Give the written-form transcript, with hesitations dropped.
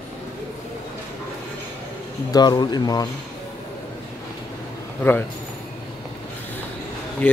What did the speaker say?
Darul Iman, right. ये।